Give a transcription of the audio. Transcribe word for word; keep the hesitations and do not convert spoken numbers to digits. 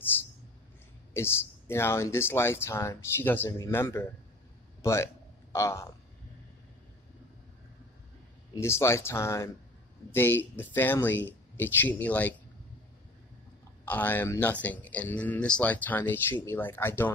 It's, you know, in this lifetime, she doesn't remember, but, um, in this lifetime, they, the family, they treat me like I am nothing. And in this lifetime, they treat me like I don't.